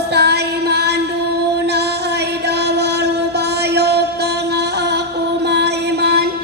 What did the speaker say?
Sai manduna ai dawalu bayo kanga aku maiman.